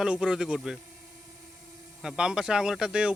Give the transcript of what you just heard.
তাহলে উপরের দিকে উঠবে। হ্যাঁ, বাম পাশে আঙুলটা দিয়ে।